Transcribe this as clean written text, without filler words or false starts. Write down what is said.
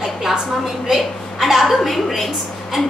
Like plasma membrane and other membranes, and